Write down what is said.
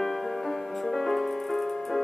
(no speech)